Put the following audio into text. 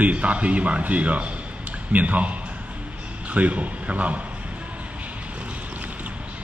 可以搭配一碗这个面汤，喝一口，太辣了。